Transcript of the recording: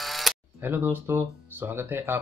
Hello दोस्तों, स्वागत है आप।